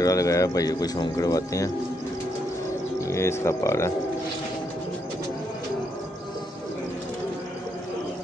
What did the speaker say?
लगाया भाई को शौक करवाते हैं। ये इसका पार है।